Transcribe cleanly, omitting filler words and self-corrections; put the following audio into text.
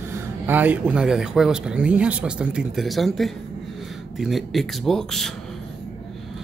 Hay un área de juegos para niños bastante interesante. Tiene Xbox.